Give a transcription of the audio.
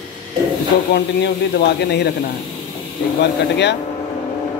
इसको कॉन्टिन्यूसली दबा के नहीं रखना है, एक बार कट गया।